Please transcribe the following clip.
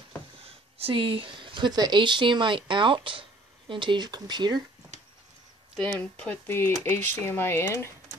See, put the HDMI out into your computer. Then put the HDMI in.